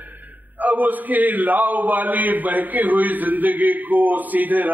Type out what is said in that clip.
अब उसकी लाउबाली बहकी हुई जिंदगी को सीधे।